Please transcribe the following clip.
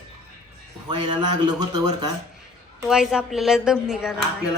व्हायला लागलं होतं बरं का. वाईज आपल्याला दम निघाला नाही. आपल्याला.